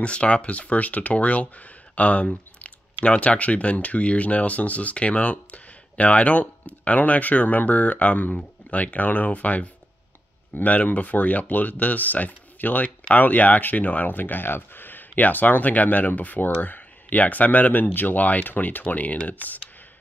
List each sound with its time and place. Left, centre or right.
0.0 s speech: left